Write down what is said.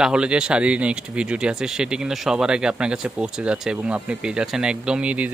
তাহলে যে শাড়ির নেক্সট ভিডিওটি আছে সেটি কিন্তু সবার আগে আপনার কাছে পৌঁছে যাচ্ছে এবং আপনি পেয়ে যাচ্ছেন একদমই।